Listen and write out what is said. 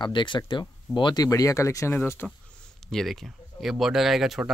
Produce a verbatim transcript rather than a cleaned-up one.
आप देख सकते हो, बहुत ही बढ़िया कलेक्शन है दोस्तों। ये देखिए, ये बॉर्डर आएगा छोटा।